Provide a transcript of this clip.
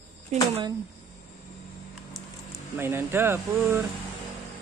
Minuman. Mainan dapur.